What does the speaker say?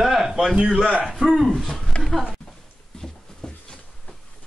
My new lair. Food.